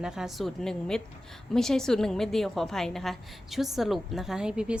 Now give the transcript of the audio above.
นะคะ สูตร 1 เม็ดไม่ใช่สูตร 1 เม็ดเดียวขออภัยนะคะ ชุดสรุปนะคะให้พี่ๆ